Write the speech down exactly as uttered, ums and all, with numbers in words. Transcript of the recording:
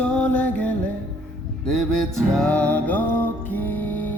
চলে গেলে দেবে চাঁদ কি?